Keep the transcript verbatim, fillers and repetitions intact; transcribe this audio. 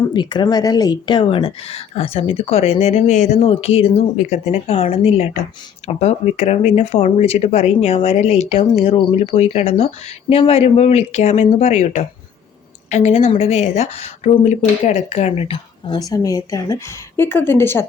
വിക്രം വരാൻ ലേറ്റ് ആവുകയാണ്. ആ സമയത്ത് കുറേ നേരം വേദ നോക്കിയിരുന്നു, വിക്രത്തിനെ കാണുന്നില്ല കേട്ടോ. അപ്പോൾ വിക്രം പിന്നെ ഫോൺ വിളിച്ചിട്ട് പറയും, ഞാൻ വരാൻ ലേറ്റാവും, നീ റൂമിൽ പോയി കിടന്നോ, ഞാൻ വരുമ്പോൾ വിളിക്കാമെന്ന് പറയും കേട്ടോ. അങ്ങനെ നമ്മുടെ വേദ റൂമിൽ പോയി കിടക്കുകയാണ് കേട്ടോ. ആ സമയത്താണ് വിക്രത്തിന്റെ.